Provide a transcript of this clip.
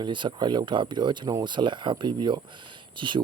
လေး subscribe လုပ်ထားပြီးတော့ကျွန်တော်ကိုဆက်လက်အားပေးပြီးတော့ကြည့်ရှု။